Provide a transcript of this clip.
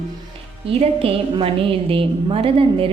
ಇರಕ್ಕೆ ಮನೆ ಇಲ್ಲದೆ ಮರದ ನೆರಳು.